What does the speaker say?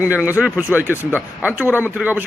되는 것을 볼 수가 있겠습니다. 안쪽으로 한번 들어가 보실까요?